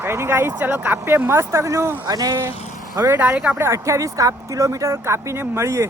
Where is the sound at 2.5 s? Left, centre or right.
Left.